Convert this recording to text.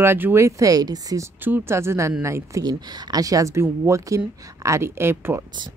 Graduated since 2019 and she has been working at the airport.